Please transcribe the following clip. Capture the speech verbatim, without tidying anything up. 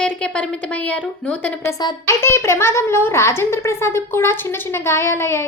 పేరుకే పరిమితమయ్యారు నూతన్ ప్రసాద్. అయితే ఈ ప్రమాదంలో రాజేంద్ర ప్రసాద్ కూడా చిన్న చిన్న గాయాలయ్యాయి.